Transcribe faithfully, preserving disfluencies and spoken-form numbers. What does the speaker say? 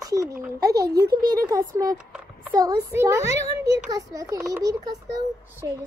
Okay, you can be the customer. So let's start. Wait, no, I don't want to be the customer. Can you be the customer? Sure.